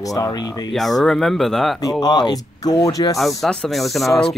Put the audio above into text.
Star Eevees. Yeah, I remember that. The art is gorgeous. That's something I was going to ask